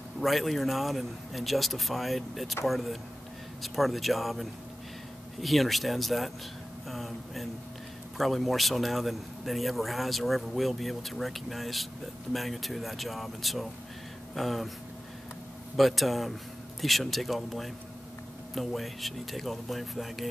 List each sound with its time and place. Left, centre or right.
0.2 s a man's voice: centre
15.7 s a man's voice: centre